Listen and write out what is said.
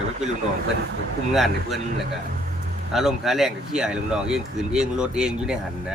ไปเป็นลูกน้องเพิ่นคุมงานให้เพิ่นแล้วก็ อารมณ์ค่าแรงก็เคลียร์ให้ลูกน้องเองคืนเองรถเองอยู่ในหันนะ